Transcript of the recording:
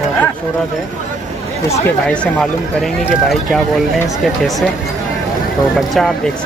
खूबसूरत है। इसके भाई से मालूम करेंगे कि भाई क्या बोल रहे हैं इसके पैसे। तो बच्चा आप देख।